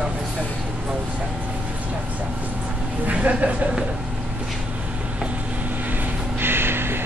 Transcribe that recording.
17 roll 17 steps.